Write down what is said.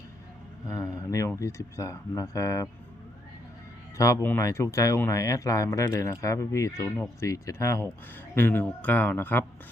นี่องค์ที่13นะครับ ชอบองค์ไหนถูกใจองค์ไหน add ไลน์มาได้เลยนะครับพี่ๆ0647561169นะครับ